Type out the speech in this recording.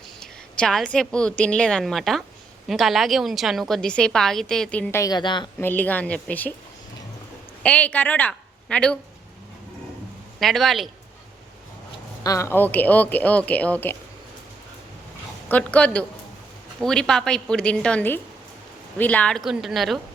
చాలాసేపు తినలేదన్నమాట. ఇంకా అలాగే ఉంచాను, కొద్దిసేపు ఆగితే తింటాయి కదా మెల్లిగా అని చెప్పేసి. ఏయ్ కరోడా నడు, నడవాలి. Okay okay okay okay, కొట్టుకోద్దు. Puri పాప ఇప్పుడు తింటోంది, వీళ్ళు ఆడుకుంటున్నారు.